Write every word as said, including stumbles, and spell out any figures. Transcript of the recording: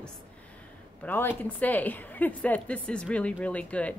But all I can say is that this is really, really good.